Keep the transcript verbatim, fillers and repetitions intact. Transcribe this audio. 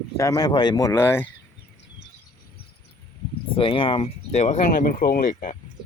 ใช้ไม้ไผ่หมดเลย สวยงาม แต่ว่าข้างในเป็นโครงเหล็กอะ